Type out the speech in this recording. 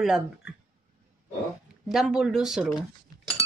Love. Huh? Dumbledore.